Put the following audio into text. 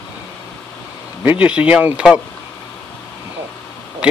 You're just a young pup.